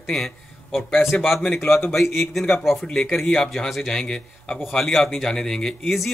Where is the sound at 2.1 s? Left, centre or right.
Centre.